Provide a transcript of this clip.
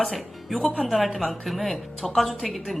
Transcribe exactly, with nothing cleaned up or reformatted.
요거 판단할 때만큼은 저가주택이든.